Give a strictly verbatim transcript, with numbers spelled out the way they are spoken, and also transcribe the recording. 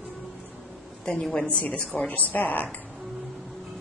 Then you wouldn't see this gorgeous back.